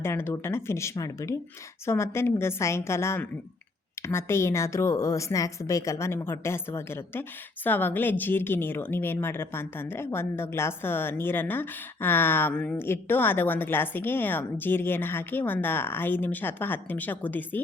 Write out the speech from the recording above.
ಮಧ್ಯಾಹ್ನದ ಊಟನ ಫಿನಿಶ್ ಮಾಡಿಬಿಡಿ. ಸೊ ಮತ್ತು ನಿಮ್ಗೆ ಸಾಯಂಕಾಲ ಮತ್ತು ಏನಾದರೂ ಸ್ನ್ಯಾಕ್ಸ್ ಬೇಕಲ್ವ, ನಿಮ್ಗೆ ಹೊಟ್ಟೆ ಹಸಿವಾಗಿರುತ್ತೆ. ಸೊ ಆವಾಗಲೇ ಜೀರಿಗೆ ನೀರು ನೀವೇನು ಮಾಡ್ರಪ್ಪ ಅಂತಂದರೆ, ಒಂದು ಗ್ಲಾಸ್ ನೀರನ್ನು ಇಟ್ಟು ಅದು ಒಂದು ಗ್ಲಾಸಿಗೆ ಜೀರಿಗೆಯನ್ನು ಹಾಕಿ ಒಂದು 5 ನಿಮಿಷ ಅಥವಾ 10 ನಿಮಿಷ ಕುದಿಸಿ.